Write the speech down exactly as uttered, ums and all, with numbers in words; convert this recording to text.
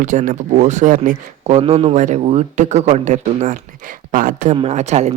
പറഞ്ഞു. അപ്പോൾ ബോസ് പറഞ്ഞ് കൊന്നൊന്നും വരെ വീട്ടിലേക്ക് കൊണ്ടുവരുന്നു പറഞ്ഞു. അപ്പോൾ അത് നമ്മൾ ആ ചലഞ്ച്.